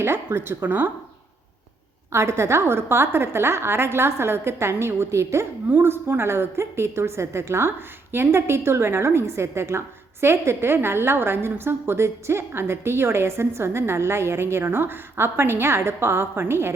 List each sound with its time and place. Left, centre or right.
0.0 s a woman's voice: right
2.1 s a woman's voice: right